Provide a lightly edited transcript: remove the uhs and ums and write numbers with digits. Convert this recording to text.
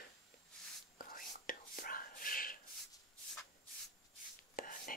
Going to brush the.